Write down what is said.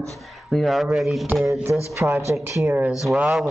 We already did this project here as well.